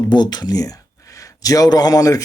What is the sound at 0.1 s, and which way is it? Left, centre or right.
Speech, left.